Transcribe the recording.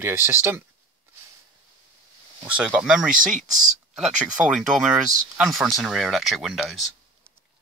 Audio system. Also got memory seats, electric folding door mirrors and front and rear electric windows.